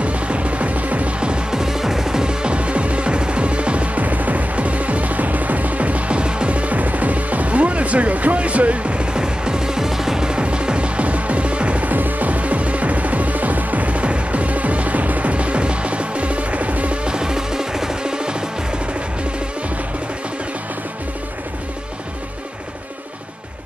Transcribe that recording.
Ready to go crazy.